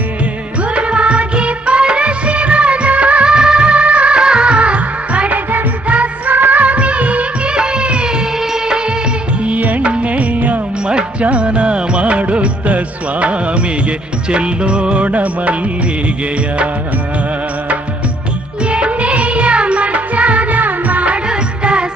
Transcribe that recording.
ಗುರುವಾಗಿ ಪರಶಿವನ ಪಡೆದಂತ ಸ್ವಾಮಿಗೆ. ಎಣ್ಣೆಯ ಮಜ್ಜಾನ ಮಾಡುತ್ತ ಸ್ವಾಮಿಗೆ ಚೆಲ್ಲೋಣ ಮಲ್ಲಿಗೆಯ. ಎಣ್ಣೆಯ ಮಜ್ಜಾನ ಮಾಡುತ್ತ.